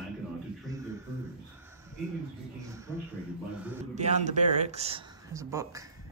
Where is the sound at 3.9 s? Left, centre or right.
Right.